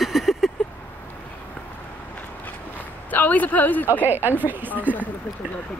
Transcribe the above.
It's always a pose with you. Okay, unfreeze.